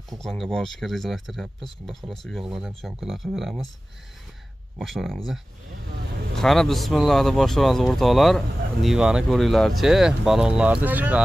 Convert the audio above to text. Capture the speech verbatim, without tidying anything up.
Qo'qonga borishga rejalashtiryapmiz. Xudo xohlasa, u yoqlarda ham syomkalar qilib beramiz. Boshlanamiz. Qani, bismillah deb boshlaymiz, o'rtoqlar. Nivani ko'ringlarchi, balonlarni chiqar.